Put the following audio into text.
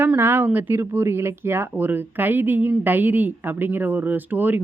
நான் உங்கள் திருப்பூர் இலக்கியா. ஒரு கைதியின் டைரி அப்படிங்கிற ஒரு ஸ்டோரி.